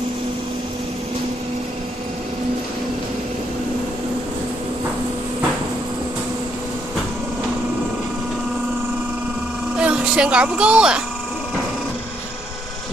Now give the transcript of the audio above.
哎呀，身高不够啊！